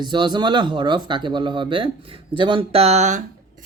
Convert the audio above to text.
জজমালা হরফ কাকে বলা হবে? যেমন তা,